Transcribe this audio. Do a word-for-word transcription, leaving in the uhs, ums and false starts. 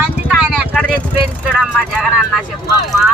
మందికి ఆయన ఎక్కడ తెచ్చి పెంచుతాడమ్మా జగన్ అన్న, చెప్పమ్మా.